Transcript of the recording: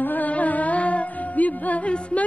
بيبقى اسمك.